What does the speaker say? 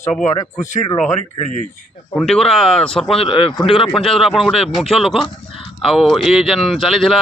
ସବୁଆଡ଼େ ଖୁସିର ଲହରୀ ଖେଳିଯାଇଛି। ଖୁଣ୍ଟିଗୋରା ସରପଞ୍ଚ, ଖୁଣ୍ଟିଗୋରା ପଞ୍ଚାୟତର ଆପଣ ଗୋଟେ ମୁଖ୍ୟ ଲୋକ, ଆଉ ଏ ଯେନ୍ ଚାଲିଥିଲା।